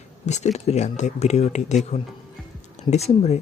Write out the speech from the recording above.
বিস্তারিত জানতে ভিডিওটি দেখুন। ডিসেম্বরে।